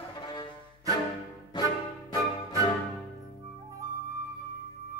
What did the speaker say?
(no speech)